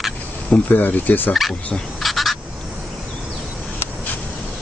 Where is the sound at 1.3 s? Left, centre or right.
Centre.